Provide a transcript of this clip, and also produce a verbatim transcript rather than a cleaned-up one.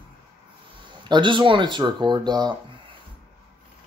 I just wanted to record that.